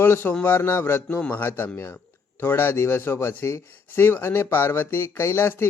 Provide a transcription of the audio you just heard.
16 સોમવારના વ્રતનું મહાત્મ્ય. થોડા દિવસો પછી શિવ અને પાર્વતી કૈલાસથી